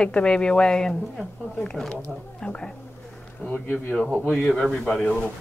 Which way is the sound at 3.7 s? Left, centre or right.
Centre.